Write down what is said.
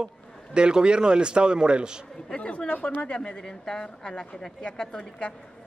Del gobierno del estado de Morelos. Esta es una forma de amedrentar a la jerarquía católica.